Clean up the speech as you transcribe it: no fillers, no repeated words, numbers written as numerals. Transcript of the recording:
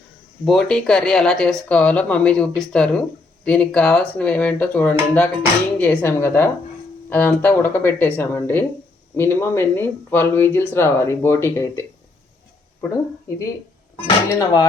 బోటీ curry ఎలా చేసుకోవాలో mummy చూపిస్తారు. దీనికి కావాల్సినవి ఏమేంటో చూడండి. ఇందాక క్లీనింగ్ చేసాం కదా, అదంతా ఉడకబెట్టేసామండి. మినిమం ఎన్ని 12 విజిల్స్ రావాలి బోటీకి అయితే. ఇప్పుడు ఇది మిగిలిన.